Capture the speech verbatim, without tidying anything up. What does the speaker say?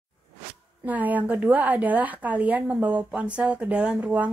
Nah, yang kedua adalah kalian membawa ponsel ke dalam ruang.